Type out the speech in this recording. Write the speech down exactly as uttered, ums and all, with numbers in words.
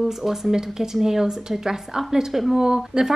Or some little kitten heels to dress it up a little bit more. The